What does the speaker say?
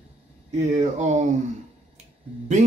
Yeah,